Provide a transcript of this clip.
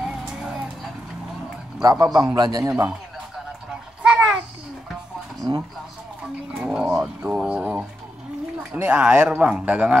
Berapa, Bang, belanjanya, Bang? 100. Waduh. Ini air, Bang, dagangan.